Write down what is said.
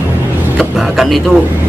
Tebakan itu.